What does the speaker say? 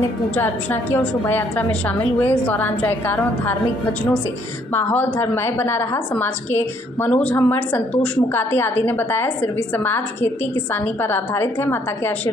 ने पूजा अर्चना की और शोभा यात्रा में शामिल हुए। इस दौरान जयकारों और धार्मिक भजनों से माहौल धर्ममय बना रहा। समाज के मनोज हम्मर, संतोष मुकाती आदि ने बताया, सिरवी समाज खेती किसानी पर आधारित है। माता के आशीर्वाद।